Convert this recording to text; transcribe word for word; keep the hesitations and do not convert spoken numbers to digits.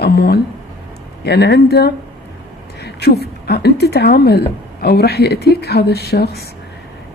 أموال، يعني عنده، شوف أنت تعامل أو راح يأتيك هذا الشخص.